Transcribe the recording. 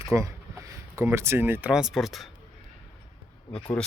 Комерційний транспорт.